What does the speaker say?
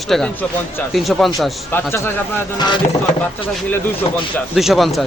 টাকা। 350। 350। বাচ্চা সাইজ আপনার জন্য আরো ডিসকাউন্ট, বাচ্চা সাইজ নিলে 250। 250।